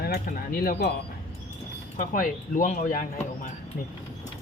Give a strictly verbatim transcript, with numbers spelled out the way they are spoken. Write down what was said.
ในลักษณะนี้แล้วก็ ค่อยๆล้วงเอายางในออกมานี่